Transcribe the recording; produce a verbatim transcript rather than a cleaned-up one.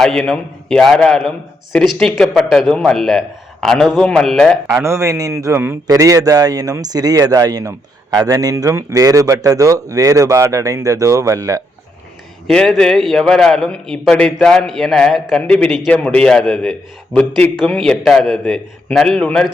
ஆயினும் யாராலும் சிருஷ்டிக்கப்பட்டதும் அல்ல, அணுவும் அல்ல. அணுவினின்றும் பெரியதாயினும் சிறியதாயினும் அதனின்றும் வேறுபட்டதோ வேறுபாடடைந்ததோவல்ல. இஃது எவராலும் இப்படித்தான் எனக் கண்டுபிடிக்க முடியாதது, புத்திக்கும் எட்டாதது, நல்லுணர்ச்சி.